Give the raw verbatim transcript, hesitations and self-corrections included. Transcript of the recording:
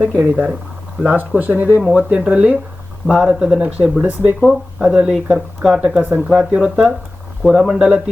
ಕೇಳಿದ್ದಾರೆ. Last question ಇದೆ ಮೂವತ್ತೆಂಟರಲ್ಲಿ, ಭಾರತದ ನಕ್ಷೆ ಬಿಡಿಸಬೇಕು. ಅದರಲ್ಲಿ ಕರ್ಕಾಟಕ ಸಂಕ್ರಾಂತಿ ವೃತ್ತ, ಕೋರಮಂಡಲ.